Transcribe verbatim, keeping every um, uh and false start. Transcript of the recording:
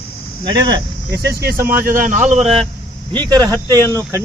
ನಡೆದ S S K ಸಮಾಜದ ನಾಲ್ವರ ಭೀಕರ ಹತ್ಯೆಯನ್ನು ಖಂಡಿಸಿ.